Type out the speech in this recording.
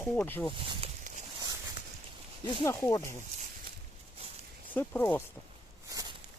Ходжу і знаходжу. Все просто.